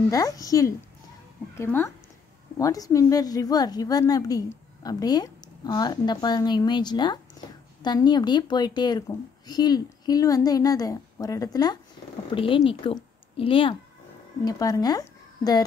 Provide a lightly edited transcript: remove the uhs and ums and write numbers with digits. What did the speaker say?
The hill. ஓகேம்மா, what is mean by river? ரிவர்னா எப்படி? அப்படியே இந்த பாருங்க இமேஜில் தண்ணி அப்படியே போயிட்டே இருக்கும். ஹில் வந்து என்னது? ஒரு இடத்துல அப்படியே நிற்கும் இல்லையா? இங்கே பாருங்கள், த